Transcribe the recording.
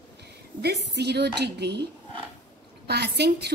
This 0 degree passing through